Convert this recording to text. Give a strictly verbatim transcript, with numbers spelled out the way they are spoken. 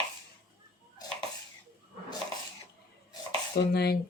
Тоненько.